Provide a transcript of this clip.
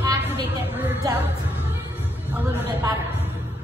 Activate that rear delt a little bit better.